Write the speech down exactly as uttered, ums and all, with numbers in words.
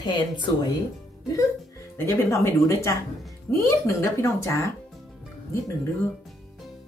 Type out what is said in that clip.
แทนสวย เดี๋ยวจะเป็นทำให้ดูด้วยจ้ะนิดหนึ่งเด้อพี่น้องจ๋า นิดหนึ่งเด้อ